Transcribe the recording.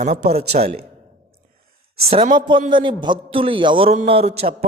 ఘనపరచాలి. శ్రమ పొందని భక్తులు ఎవరున్నారు చెప్ప?